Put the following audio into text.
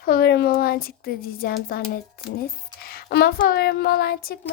Favorim olan çıktı diyeceğim zannettiniz. Ama favorim olan çıkmadı.